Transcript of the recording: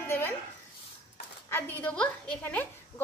দেবেন। আর দিয়ে দেবো এখানে।